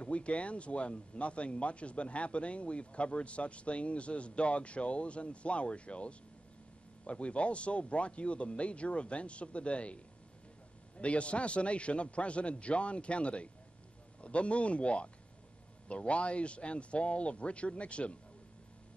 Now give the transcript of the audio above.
Weekends when nothing much has been happening, we've covered such things as dog shows and flower shows. But we've also brought you the major events of the day. The assassination of President John Kennedy, the moonwalk, the rise and fall of Richard Nixon.